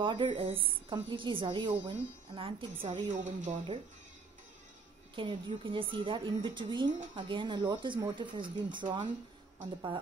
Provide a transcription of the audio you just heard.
Border is completely zari woven, an antique zari woven border. You can just see that in between, again a lotus motif has been drawn on the